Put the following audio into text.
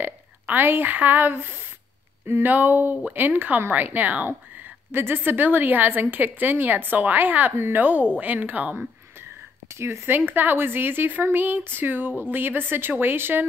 I have no income right now. The disability hasn't kicked in yet, so I have no income. Do you think that was easy for me to leave a situation